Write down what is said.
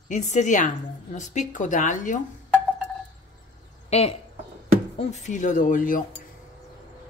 Inseriamo uno spicco d'aglio e un filo d'olio.